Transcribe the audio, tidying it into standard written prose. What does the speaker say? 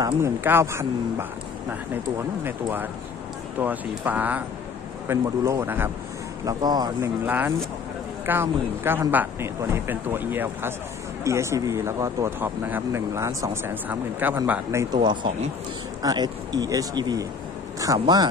39,000 บาทนะในตัวนู้นในตัวสีฟ้า เป็นโมดูโลนะครับ แล้วก็ 1,099,000 บาทเนี่ยตัวนี้เป็นตัว EL Plus eHEV แล้วก็ตัวท็อปนะครับ 1,239,000 บาทในตัวของ RS eHEV ถามว่า